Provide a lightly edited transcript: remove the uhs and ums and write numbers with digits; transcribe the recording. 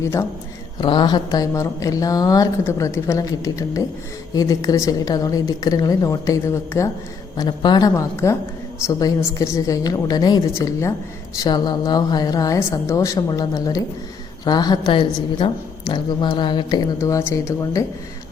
ജീവിതം റാഹത്തായി മാറും. എല്ലാവർക്കും ഇത് പ്രതിഫലം കിട്ടിയിട്ടുണ്ട് ഈ ദിക്റ് ചൊല്ലിയിട്ട്. അതുകൊണ്ട് ഈ ദിക്റുകൾ നോട്ട് ചെയ്ത് വെക്കുക, മനഃപ്പാഠമാക്കുക. സുബഹി നിസ്കരിച്ച് കഴിഞ്ഞാൽ ഉടനെ ഇത് ചൊല്ലുക. ഇൻഷാ അല്ലാഹ് അള്ളാഹു ഹൈറായ സന്തോഷമുള്ള നല്ലൊരു റാഹത്തായ ജീവിതം നൽകുമാറാകട്ടെ എന്ന് ദുആ ചെയ്തുകൊണ്ട്.